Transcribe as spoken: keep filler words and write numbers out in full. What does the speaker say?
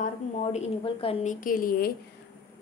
Dark mode enable करने के लिए।